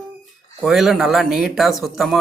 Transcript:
கோயிலும் நல்லா நீட்டாக சுத்தமாக.